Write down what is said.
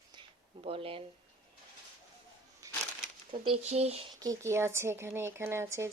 বলেন। তো দেখি কি কি আছে এখানে। এখানে আছে।